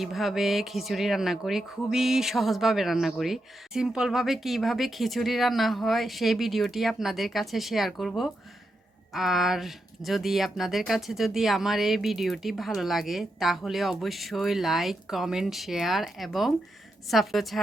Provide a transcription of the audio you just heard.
কীভাবে খিচুড়ি রান্না করি, খুবই সহজভাবে রান্না করি, সিম্পলভাবে কিভাবে খিচুড়ি রান্না হয় সেই ভিডিওটি আপনাদের কাছে শেয়ার করব। আর যদি আপনাদের কাছে আমার এই ভিডিওটি ভালো লাগে তাহলে অবশ্যই like, comment, share এবং সাবস্ক্রাইব।